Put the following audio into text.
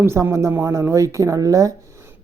சம்பந்தமான நோய்க்கு நல்ல.